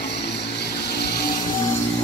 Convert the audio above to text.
(no speech)